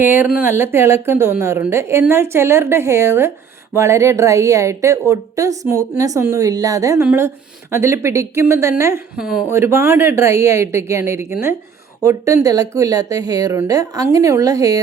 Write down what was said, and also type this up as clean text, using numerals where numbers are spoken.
ഹെയറിന് നല്ല തിളക്കം തോന്നാറുണ്ട്. എന്നാൽ ചിലരുടെ ഹെയർ വളരെ ഡ്രൈ ആയിട്ട് ഒട്ടും സ്മൂത്ത്നെസ് ഒന്നും ഇല്ലാതെ നമ്മൾ അതിൽ പിടിക്കുമ്പോൾ തന്നെ ഒരുപാട് ഡ്രൈ ആയിട്ടൊക്കെയാണ് ഇരിക്കുന്നത്. ഒട്ടും തിളക്കമില്ലാത്ത ഹെയറുണ്ട്. അങ്ങനെയുള്ള ഹെയർ.